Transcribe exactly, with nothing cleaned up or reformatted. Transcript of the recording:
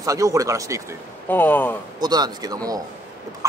作業をこれからしていくということなんですけども、やっぱ。